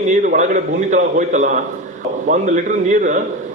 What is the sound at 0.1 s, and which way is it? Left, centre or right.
A man's voice, right.